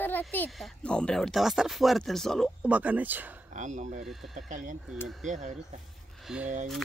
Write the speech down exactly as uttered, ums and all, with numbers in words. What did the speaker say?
Un ratito. No, hombre, ahorita va a estar fuerte el sol, uh, bacán hecho. Ah, no, hombre, ahorita está caliente y empieza ahorita. Mira, hay un